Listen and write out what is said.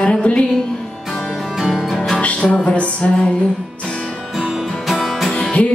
Корабли, что бросают.